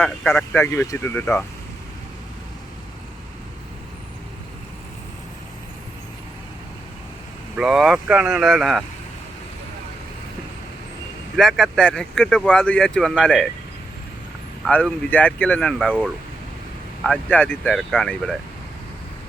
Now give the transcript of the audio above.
കറക്റ്റാക്കി വെച്ചിട്ടുണ്ട് കേട്ടോ. ബ്ലോക്കാണ് കേട്ടോ. ഇതിലൊക്കെ തിരക്കിട്ട് പോകാതെ വിചാരിച്ച് വന്നാലേ അതും വിചാരിക്കൽ തന്നെ ഉണ്ടാവുള്ളൂ. അജാതി തിരക്കാണ് ഇവിടെ.